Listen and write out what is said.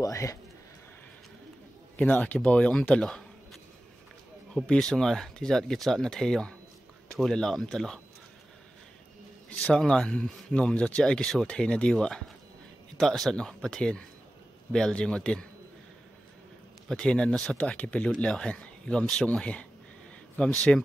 Ahi. Kina kibou jong um talou. Khopi sunga tijat kichatna thei jong thu le la um talou. Sanga nom jo cheh a kiso theina diuva itahsan u Pathen bel jing utin. Pathen a nasatah a kipelut leu hen, igamsung u hi. Gamsem.